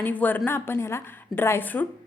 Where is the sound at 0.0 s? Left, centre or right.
Left.